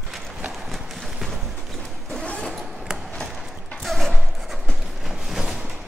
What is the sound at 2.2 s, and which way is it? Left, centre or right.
Vehicle, left.